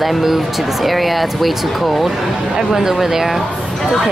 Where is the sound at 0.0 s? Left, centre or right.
Centre.